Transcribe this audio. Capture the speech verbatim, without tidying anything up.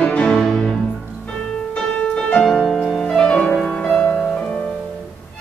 (no speech)